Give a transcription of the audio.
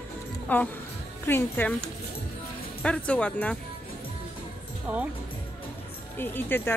O, printem. Bardzo ładna. O. I idę dalej.